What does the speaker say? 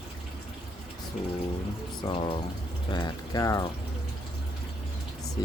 0289